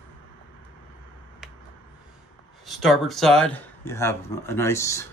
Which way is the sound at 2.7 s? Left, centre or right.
Centre.